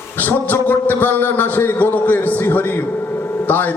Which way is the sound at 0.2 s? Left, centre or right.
Left.